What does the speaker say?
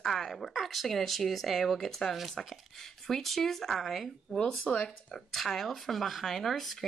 I, we're actually going to choose A, we'll get to that in a second. If we choose I, we'll select a tile from behind our screen.